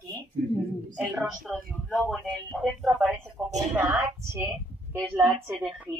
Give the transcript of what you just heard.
Aquí, el rostro de un lobo en el centro aparece como una H, que es la H de.